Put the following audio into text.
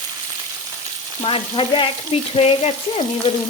মাছ ভাজা এক পিঠ হয়ে গেছে, আমি এবার।